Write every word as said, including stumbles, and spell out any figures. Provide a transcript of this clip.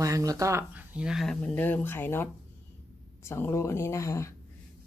วางแล้วก็นี่นะคะ เหมือนเดิมไขน็อต สองรูนี้นะคะ